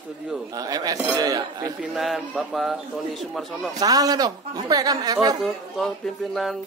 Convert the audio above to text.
Studio. MS Studio ya. Pimpinan Bapak Tony Sumarsono. Salah dong. Empe kan FR. Oh, tuh, pimpinan.